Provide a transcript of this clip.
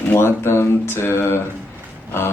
Want them to.